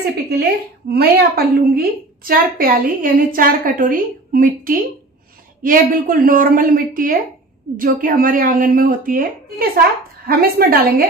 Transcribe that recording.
Recipe के लिए मैं यहाँ पर लूंगी 4 प्याली यानी 4 कटोरी मिट्टी। ये बिल्कुल नॉर्मल मिट्टी है जो कि हमारे आंगन में होती है। इसके साथ हम इसमें डालेंगे।